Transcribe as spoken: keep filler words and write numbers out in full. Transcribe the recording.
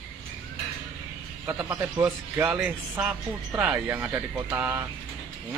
Ke tempatnya Bos Galih Saputra yang ada di kota.